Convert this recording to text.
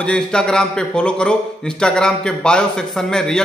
मुझे इंस्टाग्राम पे फॉलो करो, इंस्टाग्राम के बायो सेक्शन में रियल।